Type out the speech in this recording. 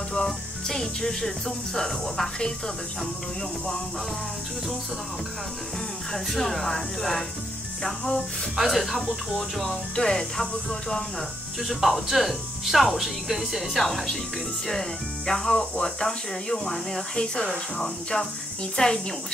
妆。这一支是棕色的，我把黑色的全部都用光了。哦，这个棕色的好看呢。嗯，很顺滑，对吧？然后，而且它不脱妆。对，它不脱妆的，就是保证上午是一根线，下午还是一根线。对，然后我当时用完那个黑色的时候，你知道，你再扭。